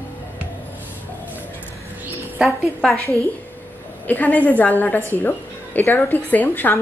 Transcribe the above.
তার ঠিক পাশেই এখানে যে জানলাটা ছিল এটারও ঠিক সেম।